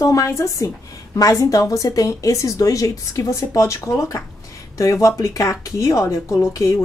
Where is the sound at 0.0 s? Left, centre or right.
Left.